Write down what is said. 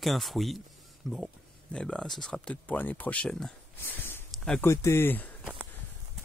Aucun fruit. Bon, eh ben, ce sera peut-être pour l'année prochaine. À côté,